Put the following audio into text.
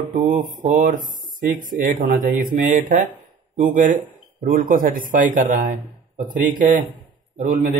2 4 6 8 होना चाहिए, इसमें 8 है, 2 के रूल को सेटिस्फाई कर रहा है। और 3 के रूल में।